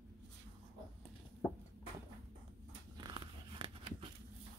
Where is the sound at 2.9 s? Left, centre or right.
Right.